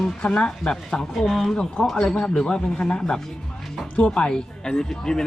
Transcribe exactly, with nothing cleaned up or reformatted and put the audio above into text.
คณะแบบสังคมสงเคราะห์อะไรไหมครับ หรือว่าเป็นคณะแบบ ทั่วไป อันนี้พี่พี่ไม่